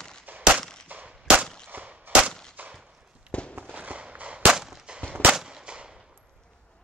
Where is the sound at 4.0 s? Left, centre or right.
Right.